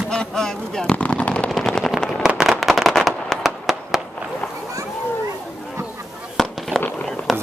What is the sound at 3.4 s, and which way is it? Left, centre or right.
Fireworks, centre.